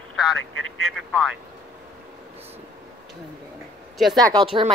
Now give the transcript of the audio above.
Static. Can you hear me fine? Just a sec, I'll turn my